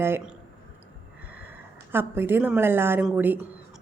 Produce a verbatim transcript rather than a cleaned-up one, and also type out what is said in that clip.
അപ്പോൾ ഇത് നമ്മളെല്ലാവരും കൂടി.